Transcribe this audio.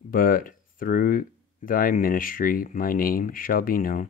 But through thy ministry my name shall be known.